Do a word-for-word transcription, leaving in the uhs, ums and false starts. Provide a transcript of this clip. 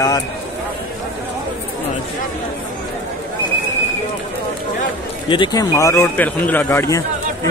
यार। ये देखें माल रोड पे अल्हम्दुलिल्लाह गाड़ियाँ।